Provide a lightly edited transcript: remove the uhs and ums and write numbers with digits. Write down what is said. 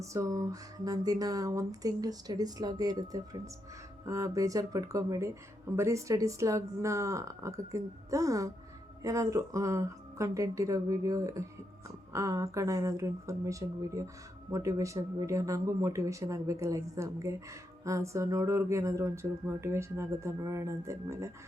So ನನ್ನ ದಿನ ಒಂದು ತಿಂಗಳು ಸ್ಟಡೀಸ್ ವ್ಲಾಗೇ ಇರುತ್ತೆ ಫ್ರೆಂಡ್ಸ್, ಬೇಜಾರು ಪಟ್ಕೊಬೇಡಿ. ಬರೀ ಸ್ಟಡೀಸ್ ವ್ಲಾಗ್ನ ಹಾಕೋಕ್ಕಿಂತ ಏನಾದರೂ ಕಂಟೆಂಟ್ ಇರೋ ವೀಡಿಯೋ ಹಾಕೋಣ, ಏನಾದರೂ information video, motivation video. ನನಗೂ ಮೋಟಿವೇಶನ್ ಆಗಬೇಕಲ್ಲ ಎಕ್ಸಾಮ್ಗೆ. ಸೊ ನೋಡೋರ್ಗು ಏನಾದರೂ ಒಂಚೂರು ಮೋಟಿವೇಶನ್ ಆಗುತ್ತಾ ನೋಡೋಣ ಅಂತ ಅಂದಮೇಲೆ.